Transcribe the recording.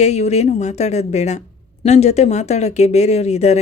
ಇವರೇನು ಮಾತಾಡೋದು ಬೇಡ, ನನ್ನ ಜೊತೆ ಮಾತಾಡೋಕ್ಕೆ ಬೇರೆಯವರು ಇದ್ದಾರೆ.